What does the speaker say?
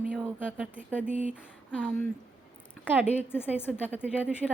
योगा करते, कधी कार्डिओ एक्सरसाइजसुद्धा करते. ज्या दिवशी.